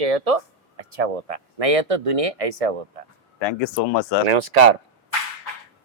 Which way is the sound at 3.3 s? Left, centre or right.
Left.